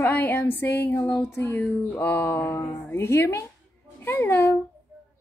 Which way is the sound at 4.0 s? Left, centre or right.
Left.